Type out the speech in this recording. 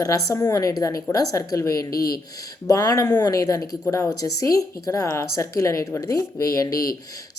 రసము అనే దానికి కూడా సర్కిల్ వేయండి. బాణము అనే దానికి కూడా వచ్చేసి ఇక్కడ సర్కిల్ అనేటువంటిది వేయండి.